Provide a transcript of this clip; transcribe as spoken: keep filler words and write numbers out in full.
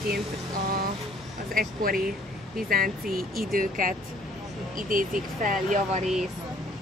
A, az ekkori bizánci időket idézik fel javarészt.